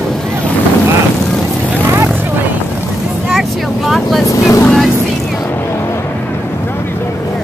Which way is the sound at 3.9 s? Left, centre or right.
Centre.